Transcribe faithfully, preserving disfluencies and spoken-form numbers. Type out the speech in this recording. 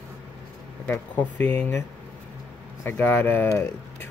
I got Koffing. I got a uh,